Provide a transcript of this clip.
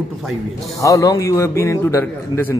To 5 years. How long you have been in this?